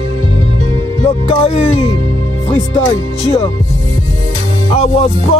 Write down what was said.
Lokai, freestyle, cheer. I was born.